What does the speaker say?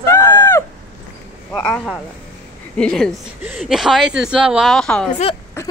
我凹好了。你忍，你好意思说我凹好了？可是。